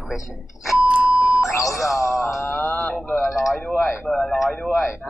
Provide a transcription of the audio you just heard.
Question. เอาหยอกรูปเบอร์ละ100ด้วยเบอร์ละ100ด้วย